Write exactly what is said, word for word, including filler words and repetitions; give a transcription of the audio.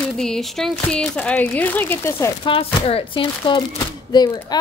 The string cheese, I usually get this at Costco or at Sam's Club. They were out.